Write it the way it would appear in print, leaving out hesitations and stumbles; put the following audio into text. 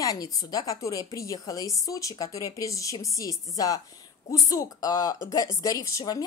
Племянницу, да, которая приехала из Сочи, которая, прежде чем сесть за кусок сгоревшего